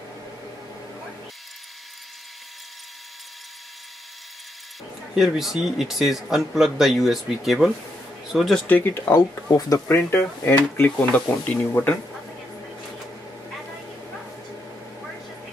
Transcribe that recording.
Here we see it says unplug the USB cable. So just take it out of the printer and click on the continue button.